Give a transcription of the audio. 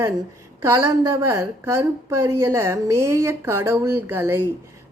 கலந்தவர் கருப்பரியல மேய கடவுள்களை.